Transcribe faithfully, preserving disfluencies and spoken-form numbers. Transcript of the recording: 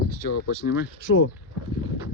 З чого почнемо? Що?